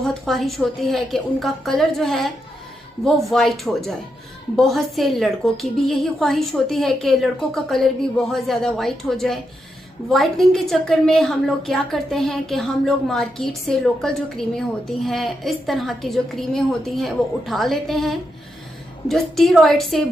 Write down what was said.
बहुत ख्वाहिश होती है कि उनका कलर जो है वो वाइट हो जाए। बहुत से लड़कों की भी यही ख्वाहिश होती है कि लड़कों का कलर भी बहुत ज़्यादा वाइट हो जाए। वाइटनिंग के चक्कर में हम लोग क्या करते हैं कि हम लोग मार्केट से लोकल जो क्रीमें होती हैं, इस तरह की जो क्रीमें होती हैं वो उठा लेते हैं जो स्टीरॉयड से।